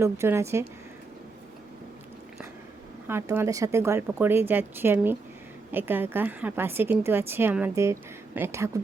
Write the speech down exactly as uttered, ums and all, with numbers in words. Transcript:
লোকজন আছে। আর তোমাদের সাথে গল্প করেই যাচ্ছি আমি একা একা। আর পাশে কিন্তু আছে আমাদের মানে ঠাকুর।